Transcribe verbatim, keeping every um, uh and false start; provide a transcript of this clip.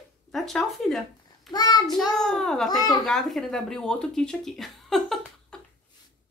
Dá tchau, filha. Tchau. Ela tá empolgada querendo abrir o outro kit aqui.